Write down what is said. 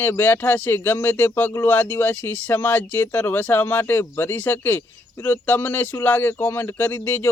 બેઠા છે. ગમે તે પગલું આદિવાસી સમાજ ચૈતર વસાવા માટે ભરી શકે. મિત્રો, તમને શું લાગે કોમેન્ટ કરી દેજો.